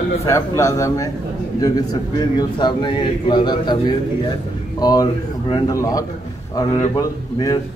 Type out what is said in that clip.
Fab plaza में, जो कि सुखबीर गिल साहब ने ये प्लाजा तामीर किया है और Brenda lock honourable mayor.